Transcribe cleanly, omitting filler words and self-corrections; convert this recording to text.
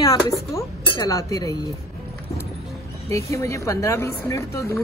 आप इसको चलाते रहिए। देखिए मुझे 15-20 मिनट तो दूध।